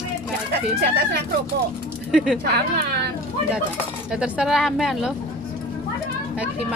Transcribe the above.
Lagi. Di atasnya kerupuk. Jangan. Enggak, ya terserah sampean loh. Lagi.